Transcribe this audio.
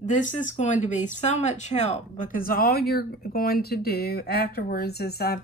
This is going to be so much help because all you're going to do afterwards is I've